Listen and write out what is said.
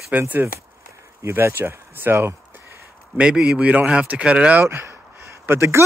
Expensive? You betcha. So maybe we don't have to cut it out, but the good